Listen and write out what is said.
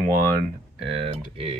One and a